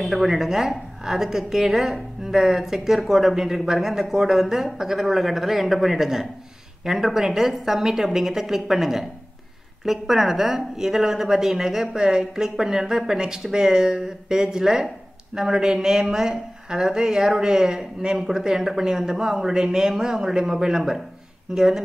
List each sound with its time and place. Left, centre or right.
0.0 s a woman's voice: centre